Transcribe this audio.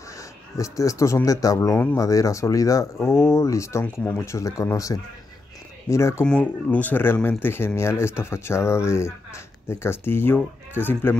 Estos son de tablón, madera sólida o listón como muchos le conocen. Mira cómo luce realmente genial esta fachada de castillo, que simplemente